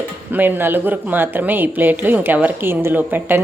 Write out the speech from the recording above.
మేము నలుగురికి మాత్రమే ఈ ప్లేట్లు, ఇంకెవరికి ఇందులో పెట్టను.